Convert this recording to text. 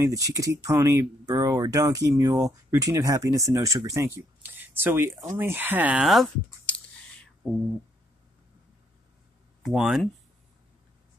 The Chincoteague Pony, Burro or Donkey, Mule, Routine of Happiness, and No Sugar Thank You. So we only have 1,